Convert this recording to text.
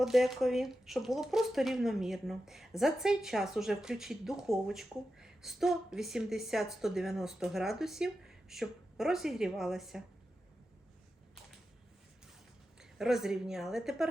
Декові, щоб було просто рівномірно. За цей час уже включіть духовочку 180-190 градусів, щоб розігрівалася. Розрівняли. Тепер